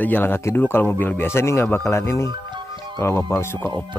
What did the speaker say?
Jalan kaki dulu, kalau mobil biasa ini nggak bakalan ini. Kalau Bapak suka off.